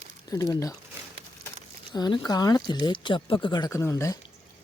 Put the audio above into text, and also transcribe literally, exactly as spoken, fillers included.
എന്നിട്ട് കണ്ടോ, സാധനം കാണത്തില്ലേ, ചപ്പൊക്കെ കിടക്കുന്നുണ്ടേ.